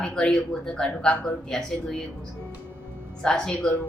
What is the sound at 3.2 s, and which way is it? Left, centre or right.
Speech, centre.